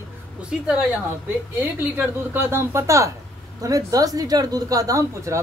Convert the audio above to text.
उसी तरह यहाँ पे 1 लीटर दूध का दाम पता है, तो हमें 10 लीटर दूध का दाम पूछ रहा।